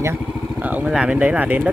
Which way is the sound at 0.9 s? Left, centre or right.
Centre.